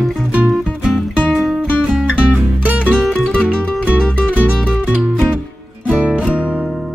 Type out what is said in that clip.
(no speech)